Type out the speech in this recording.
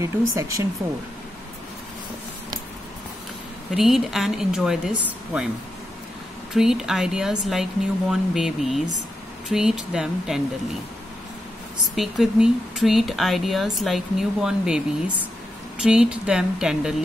To section 4. Read and enjoy this poem. Treat ideas like newborn babies, treat them tenderly. Speak with me. Treat ideas like newborn babies, treat them tenderly.